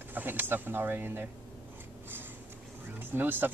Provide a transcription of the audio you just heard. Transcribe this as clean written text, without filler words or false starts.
I think the stuffing already in there. Really? Remember stuff.